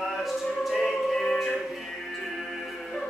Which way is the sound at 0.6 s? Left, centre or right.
Centre.